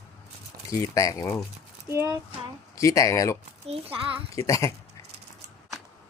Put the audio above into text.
ขี้แตกอย่างมั้ง เจ๊ค่ะ ขี้แตกไงลูก พี่ค่ะ ขี้แตก